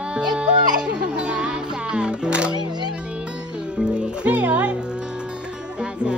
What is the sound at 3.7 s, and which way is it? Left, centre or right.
Music, right.